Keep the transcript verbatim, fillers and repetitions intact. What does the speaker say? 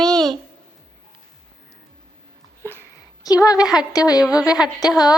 কিভাবে হাঁটতে হয়? এভাবে হাঁটতে হয়।